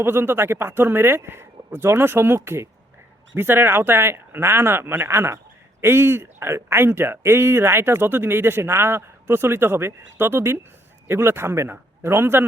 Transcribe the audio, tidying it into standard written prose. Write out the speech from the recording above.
পর্যন্ত তাকে পাথর মেরে জনসম্মুখে বিচারের আওতায় না আনা, মানে আনা, এই আইনটা, এই রায়টা যতদিন এই দেশে না প্রচলিত হবে ততদিন এগুলো থামবে না। রমজান।